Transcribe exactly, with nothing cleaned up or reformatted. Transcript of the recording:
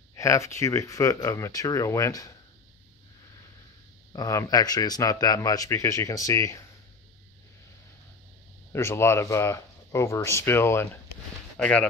Half cubic foot of material went. Um, actually, it's not that much because you can see there's a lot of uh, overspill, and I gotta